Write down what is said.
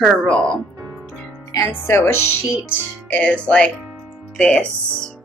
Per roll. And so a sheet is like this.